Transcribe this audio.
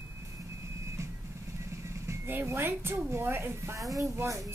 They went to war and finally won.